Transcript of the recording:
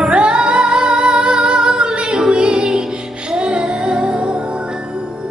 Only we have.